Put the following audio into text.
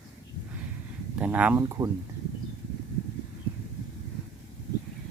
แต่น้ำมันขุ่น